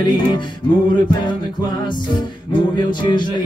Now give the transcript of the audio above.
Mury pełne kłamstw mówią ci, że